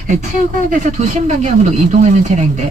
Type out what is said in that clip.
칠곡에서 도심 방향으로 이동하는 차량들.